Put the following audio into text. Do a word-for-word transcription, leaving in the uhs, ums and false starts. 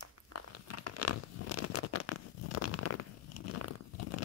(no speech)